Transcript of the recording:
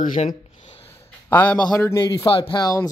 I'm 185 pounds.